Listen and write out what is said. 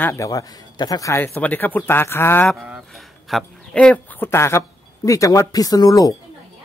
เดี๋ยวก็จะทักทายสวัสดีครับคุณตาครับ ครับ เอ๊ะคุณตาครับ นี่จังหวัดพิษณุโลก